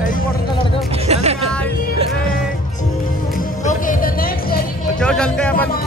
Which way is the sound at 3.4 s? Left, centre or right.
Left.